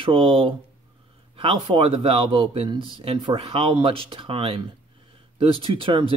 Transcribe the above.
Control how far the valve opens and for how much time. Those two terms.